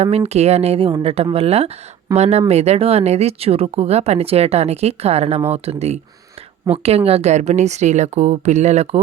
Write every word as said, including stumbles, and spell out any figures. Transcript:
Vitamin K అనేది ఉండటం వల్ల మన మెదడు అనేది చురుకుగా పనిచేయటానికి కారణమవుతుంది. ముఖ్యంగా గర్భిణీ స్త్రీలకు, పిల్లలకు.